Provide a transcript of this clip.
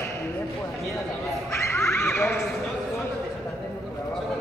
Y ves pues hacia la barra.